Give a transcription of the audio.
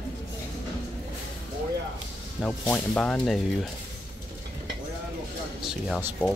No point in buying new. See how spoiled.